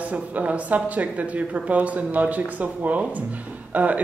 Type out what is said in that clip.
Of subject that you propose in Logics of Worlds.